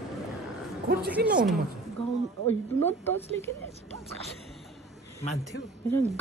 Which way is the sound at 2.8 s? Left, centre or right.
Centre.